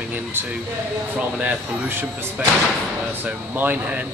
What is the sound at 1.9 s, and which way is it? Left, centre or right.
Speech, right.